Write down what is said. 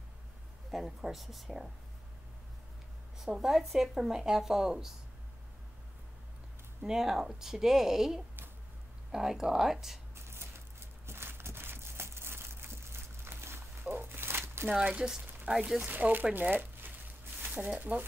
And of course his hair. So that's it for my FOs. Now, today I got, oh, no, I just opened it, but it looks